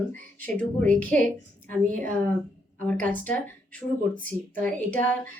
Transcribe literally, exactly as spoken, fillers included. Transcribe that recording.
সেটুকু রেখে আমি আমার কাজটা শুরু করছি। তা এটা।